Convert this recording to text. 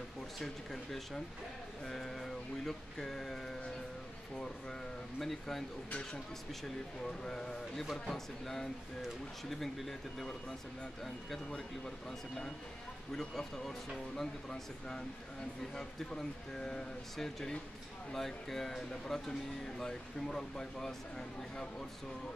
For surgical patient, we look for many kind of patient, especially for liver transplant, which living related liver transplant and cadaveric liver transplant. We look after also lung transplant, and we have different surgery like laparotomy, like femoral bypass, and we have also